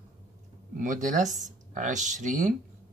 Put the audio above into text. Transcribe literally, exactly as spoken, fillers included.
Modulus عشرين.